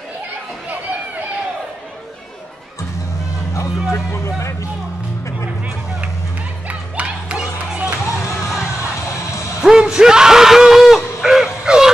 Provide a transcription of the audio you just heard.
From Chicago!